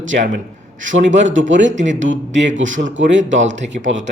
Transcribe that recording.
Chairman. শনিবার দুপুরে তিনি দুধ দিয়ে গোসল করে দল থেকে পদত্যাগ।